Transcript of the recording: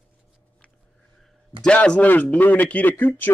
Dazzlers Blue, Nikita Kucherov.